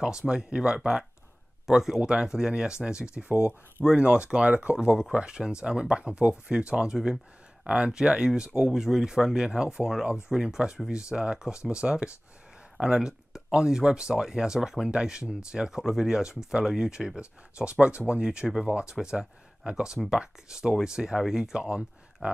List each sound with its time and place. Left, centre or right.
0.3 s speech: centre
1.7 s speech: centre
2.0 s speech: right
4.7 s speech: centre
7.6 s speech: right